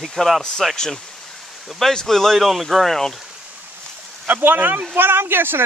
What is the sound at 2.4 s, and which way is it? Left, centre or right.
Speech, centre.